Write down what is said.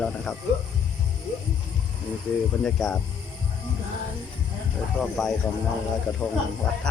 แล้วนะครับ นี่คือบรรยากาศ โดยทั่วไปของงานลอยกระทงวัดท่า